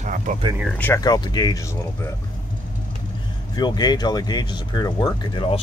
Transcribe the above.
Hop up in here and check out the gauges a little bit. Fuel gauge, all the gauges appear to work. I did all